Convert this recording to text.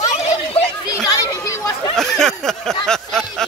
See, not even he wants to.